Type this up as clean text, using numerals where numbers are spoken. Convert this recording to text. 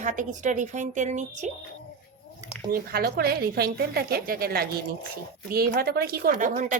হাতে কিছুটা রিফাইন তেল নিচ্ছি, নিয়ে ভালো করে রিফাইন তেলটাকে জায়গায় লাগিয়ে নিচ্ছি। দিয়ে এইভাবে করে কি করবো, ঘন্টা।